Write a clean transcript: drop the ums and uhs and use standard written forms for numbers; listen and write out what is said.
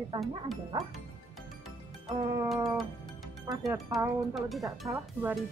Ceritanya adalah pada tahun kalau tidak salah.